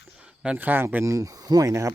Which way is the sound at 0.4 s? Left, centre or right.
Centre.